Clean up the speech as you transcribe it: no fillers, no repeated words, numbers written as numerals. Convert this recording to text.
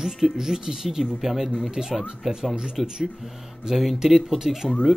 Juste ici qui vous permet de monter sur la petite plateforme juste au-dessus. Vous avez une télé de protection bleue.